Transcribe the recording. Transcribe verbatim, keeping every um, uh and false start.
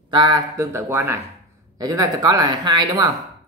Ta tương tự qua này thì chúng ta sẽ có là hai đúng không?